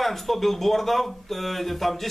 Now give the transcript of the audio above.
100 билбордов, там.